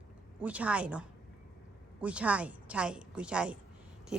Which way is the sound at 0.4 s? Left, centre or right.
Centre.